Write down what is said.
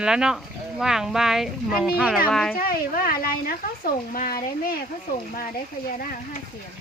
แล้วเนาะว่างบายมอง อันนี้นะ เข้าละบาย ไม่ใช่ว่าอะไรนะเขาส่งมาได้แม่เขาส่งมาได้พญานาคห้าเสียน